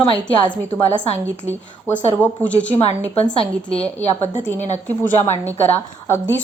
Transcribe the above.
माहिती आज मी तुम्हाला सांगितली व सर्व पूजेची मांडणी पण सांगितली आहे. या पद्धतीने नक्की पूजा मांडणी करा. अगदी.